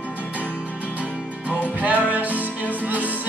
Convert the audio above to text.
Oh, Paris is the